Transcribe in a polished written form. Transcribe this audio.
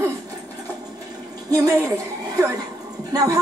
You made it. Good. Now help.